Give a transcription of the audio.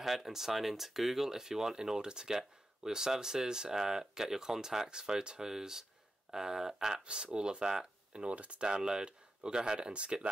Go ahead and sign in to Google if you want in order to get all your services, get your contacts, photos, apps, all of that in order to download. We'll go ahead and skip that.